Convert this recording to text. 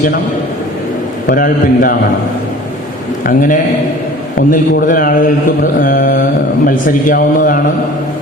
ഒരാൾ പിന്താങ്ങണം. അങ്ങനെ ഒന്നിൽ കൂടുതൽ ആളുകൾക്ക് മത്സരിക്കാവുന്നതാണ്.